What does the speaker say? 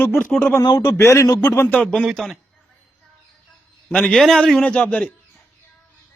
ನುಗ್ಬಿಟ್ಟು scooter ಬಂದು out ಬೇಲಿ ನುಗ್ಬಿಟ್ಟು ಬಂದು ಹೋಯ್ತಾವನೆ. ನನಗೇನೇ ಆದ್ರೂ ಇವನೇ ಜವಾಬ್ದಾರಿ.